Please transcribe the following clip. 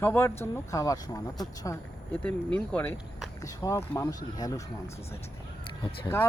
সবার জন্য খাবার সমান, অর্থাৎ এতে মিন করে যে সব মানুষের ভ্যালু সমান সোসাইটিতে। আচ্ছা।